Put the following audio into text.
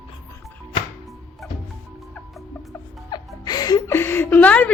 ಮಾಡ್ಬಿಡು.